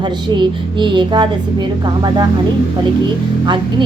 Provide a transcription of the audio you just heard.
మహర్షి ఈ ఏకాదశి పేరు కామద అని పలికి అగ్ని.